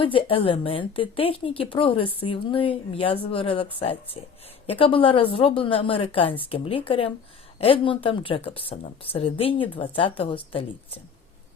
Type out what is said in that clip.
Елементи техніки прогресивної м'язової релаксації, яка була розроблена американським лікарем Едмундом Джекобсоном в середині ХХ століття.